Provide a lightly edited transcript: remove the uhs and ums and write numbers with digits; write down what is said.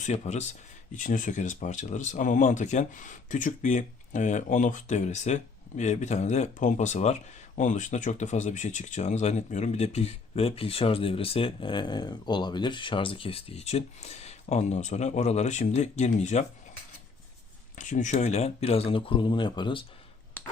Yaparız. İçine sökeriz, parçalarız. Ama mantıken küçük bir on-off devresi, bir tane de pompası var. Onun dışında çok da fazla bir şey çıkacağını zannetmiyorum. Bir de pil ve pil şarj devresi olabilir. Şarjı kestiği için. Ondan sonra oralara şimdi girmeyeceğim. Şimdi şöyle birazdan da kurulumunu yaparız.